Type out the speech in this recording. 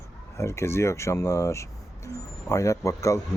Herkese iyi akşamlar. Aynak Bakkal.